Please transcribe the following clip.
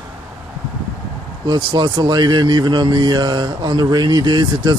Lets lots of light in even on the rainy days. It does.